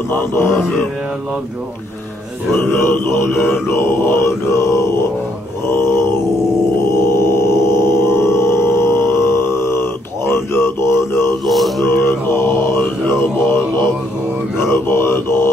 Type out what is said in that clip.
རྣམ་དག་ཞི་བའི་རླབས་འབྱུང་སྟེ། སེམས་ཅན་ཚོགས་ལས་འགྲོ་བ་སྒྲོལ་བ། ཐམས་ཅད་དུ་ནི་ས་བཅུ་དང་། གཞན་པ་ལ་མེད་པ་དང་།